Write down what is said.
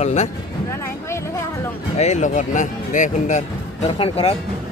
হ'ল না? এই লগত না, দে সুন্দৰ দৰ্শন কৰক।